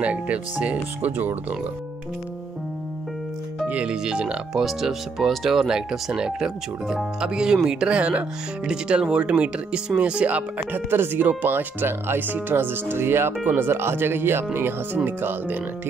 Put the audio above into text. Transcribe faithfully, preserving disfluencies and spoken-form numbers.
Negative से इसको जोड़ दूंगा। ये लीजिए जनाब, पॉजिटिव से पॉजिटिव और नेगेटिव से नेगेटिव जुड़ गया। अब ये जो मीटर है ना, digital volt meter, इसमें से आप अठहत्तर ज़ीरो पाँच आई सी ट्रांजिस्टर ये आपको नज़र आ जाएगा, ये आपने यहाँ से निकाल देना, ठीक।